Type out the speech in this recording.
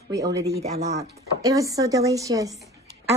We already eat a lot. It was so delicious. I